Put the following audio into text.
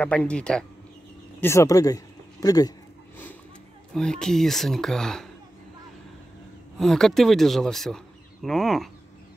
Бандита. Иди сюда, прыгай, прыгай. Ой, кисонька. А как ты выдержала все? Ну.